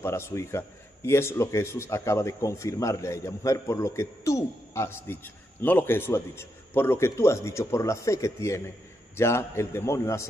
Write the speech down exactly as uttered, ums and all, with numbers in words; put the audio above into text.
Para su hija. Y es lo que Jesús acaba de confirmarle a ella. Mujer, por lo que tú has dicho, no lo que Jesús ha dicho, por lo que tú has dicho, por la fe que tiene, ya el demonio ha